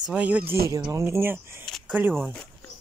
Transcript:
Свое дерево. У меня клен.